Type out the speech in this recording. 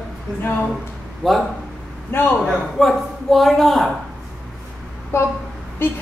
No. What? No. What? Why not? Well, because.